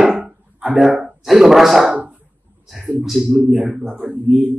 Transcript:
Ada, saya juga merasa, saya itu masih belum ya melakukan ini.